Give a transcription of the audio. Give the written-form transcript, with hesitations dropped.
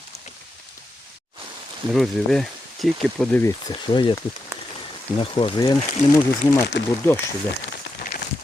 Друзі, ви тільки подивіться, що я тут знаходжу. Я не можу знімати, бо дощ іде.